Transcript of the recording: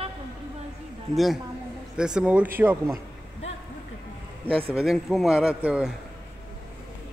În prima zi, dar De. Trebuie să mă urc și eu acum. Da, urcă-te. Ia să vedem cum arată.